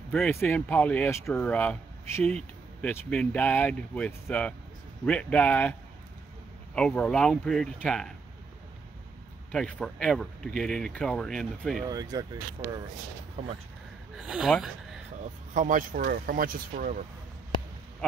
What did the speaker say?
Very thin polyester sheet that's been dyed with Rit dye over a long period of time. Takes forever to get any color in the film. Oh, exactly, forever. How much? What? How much forever? How much is forever?